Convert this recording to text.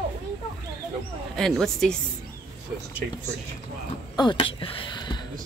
And what's this? It's a cheap fridge. Oh.